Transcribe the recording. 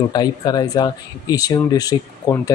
तो टाईप करायचा. Issuing district कोणत्या?